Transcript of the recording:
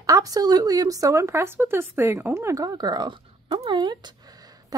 Absolutely am so impressed with this thing. Oh my god, girl. All right.